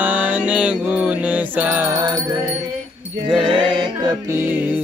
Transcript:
गुण सागर जय कपीस।